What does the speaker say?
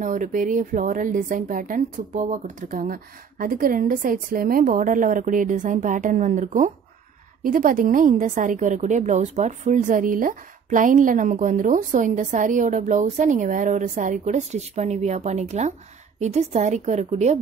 ஒரு பெரிய floral design pattern சூப்பர்வாக கொடுத்துருக்காங்க. அதுக்கு ரெண்டு சைட்ஸ்லையுமே பார்டரில் வரக்கூடிய டிசைன் பேட்டர்ன் வந்திருக்கும். இது பார்த்தீங்கன்னா இந்த சாரிக்கு வரக்கூடிய blouse part full சரியில் பிளைனில் நமக்கு வந்துடும். ஸோ இந்த சாரியோட ப்ளவுஸை நீங்கள் வேற ஒரு சாரி கூட ஸ்டிச் பண்ணி வியர் பண்ணிக்கலாம். இது சாரிக்கு வரக்கூடிய.